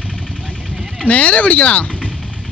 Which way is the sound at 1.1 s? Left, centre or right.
Left.